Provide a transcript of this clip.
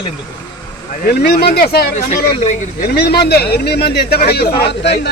8 మంది సార్, 8 మంది, 8 మంది ఎంత?